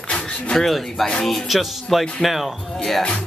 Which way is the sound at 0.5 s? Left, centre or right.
Centre.